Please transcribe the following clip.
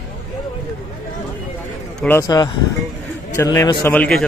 थोड़ा सा चलने में संभल के।